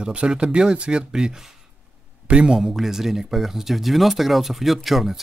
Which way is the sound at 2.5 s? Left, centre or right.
Centre.